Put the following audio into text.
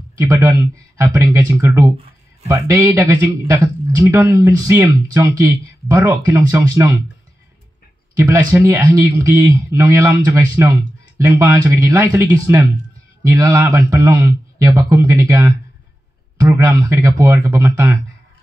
Ki badon ha preng ga jing kerdu ba dei da ga jingdon mensiem jong ki barok ki nong song snong ki bela shani hangi kum ki nong yalam jong ga snong lengba jong ki lai tali ki snem ni lala ban penlong ya bakum kenika program kenika puar ke bamata.